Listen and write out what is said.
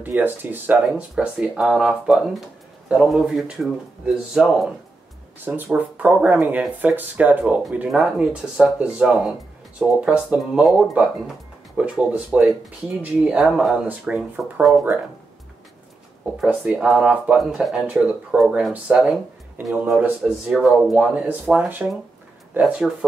DST settings, press the on-off button. That'll move you to the zone. Since we're programming a fixed schedule, we do not need to set the zone, so we'll press the mode button, which will display PGM on the screen for program. We'll press the on-off button to enter the program setting, and you'll notice a 0, 1 is flashing. That's your